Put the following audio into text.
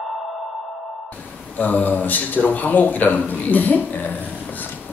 실제로 황옥이라는 분이 네? 예,